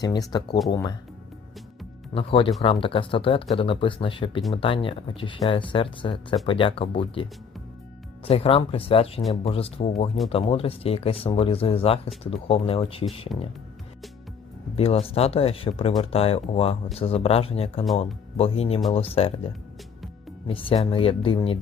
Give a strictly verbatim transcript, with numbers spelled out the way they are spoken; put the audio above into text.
Міста Куруме. На вході в храм така статуетка, де написано, що підмітання очищає серце, це подяка Будді. Цей храм присвячений божеству вогню та мудрості, яке символізує захист і духовне очищення. Біла статуя, що привертає увагу, це зображення Канон, богині милосердя. Місцями є дивні.